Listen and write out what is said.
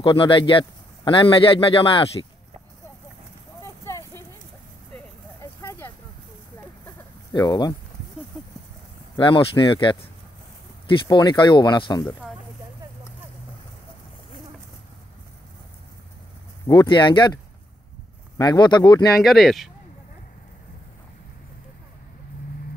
Gondolkodnod egyet. Ha nem megy egy, megy a másik. Egy hegyet raktunk le. Jó van. Lemosni őket. Kis pónika jó van, azt mondod. Gutni enged? Meg volt a gutni engedés?